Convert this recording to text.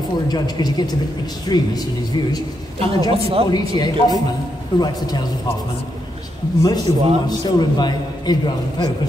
Before a judge because he gets a bit extremist in his views. And the judge is called E.T.A. Hoffmann, who writes the Tales of Hoffmann, most of whom are stolen by Edgar Allan Poe, because